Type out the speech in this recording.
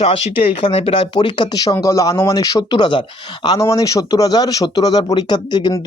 80টি। এখানে প্রায় পরীক্ষার্থীর সংখ্যা হলো আনুমানিক 70,000, আনুমানিক 70,000 পরীক্ষার্থী কিন্তু।